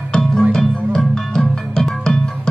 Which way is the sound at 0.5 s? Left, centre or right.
Centre.